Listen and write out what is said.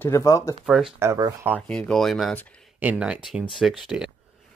to develop the first ever hockey goalie mask in 1960.